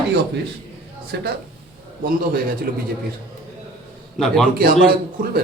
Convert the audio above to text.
Office সেটা বন্ধ হয়ে গেছিল বিজেপির। না, কি আবার খুলবেন?